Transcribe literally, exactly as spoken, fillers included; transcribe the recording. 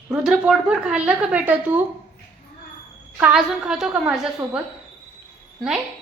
रुद्र, पोटभर खाल्लं का बेटा तू? का अजून खातो का माझ्यासोबत? नाही.